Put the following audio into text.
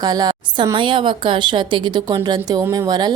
ಕಾಲ ಸಮಯಾವಕಾಶ ತೆಗೆದುಕೊಂಡ್ರಂತೆ. ಒಮ್ಮೆ.